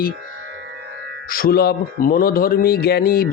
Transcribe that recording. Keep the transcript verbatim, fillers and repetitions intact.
সুলভ মনোধর্মী জ্ঞানী।